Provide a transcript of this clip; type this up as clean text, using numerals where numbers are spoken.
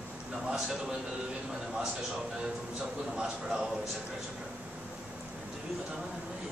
नमाज का तो मुझे पता चल गया तुम्हें नमाज का शौक है, तुम सबको नमाज पढ़ाओ, etcetera etcetera. Interview खत्म है।